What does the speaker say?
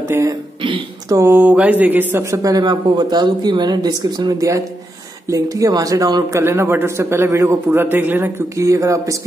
हैं। तो गाइस देखिए, सबसे पहले मैं आपको बता दूं कि मैंने डिस्क्रिप्शन में दिया है लिंक, ठीक है, वहां से डाउनलोड कर लेना। बट उससे पहले वीडियो को पूरा देख लेना, क्योंकि अगर आप इसकी